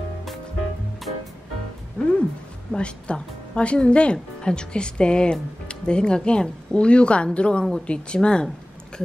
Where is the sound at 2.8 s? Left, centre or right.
Left.